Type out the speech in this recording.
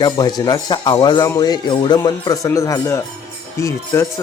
त्या भजनाच्या आवाजामुळे एवढं मन प्रसन्न झालं की इथंच.